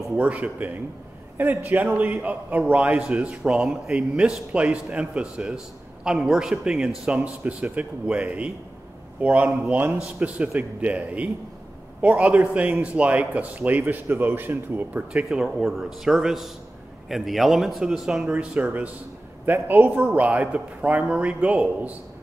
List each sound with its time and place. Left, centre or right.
0.1 s a man's voice: centre
15.2 s a man's voice: centre
18.2 s a man's voice: centre